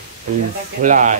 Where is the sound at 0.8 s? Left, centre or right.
Right.